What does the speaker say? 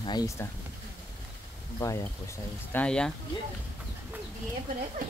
Ahí está. Vaya, pues ahí está ya. Bien, pero eso.